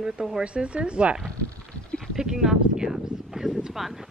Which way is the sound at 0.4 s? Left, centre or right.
Right.